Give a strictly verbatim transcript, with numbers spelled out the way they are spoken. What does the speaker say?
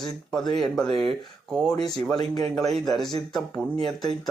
தரிசிப்பது என்பது கோடி சிவலிங்கங்களை தரிசித்த புண்ணியத்தை.